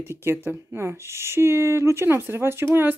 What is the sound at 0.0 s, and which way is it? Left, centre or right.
Speech, right.